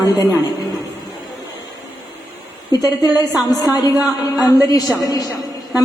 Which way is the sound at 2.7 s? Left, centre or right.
Left.